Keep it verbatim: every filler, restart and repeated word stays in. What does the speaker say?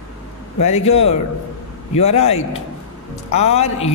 Very good. You are right. Are